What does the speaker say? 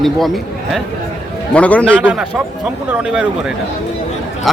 নিব আমি। হ্যাঁ, মনে করেন না না না, সব সম্পূর্ণ রনি ভাইয়ের উপরে এটা।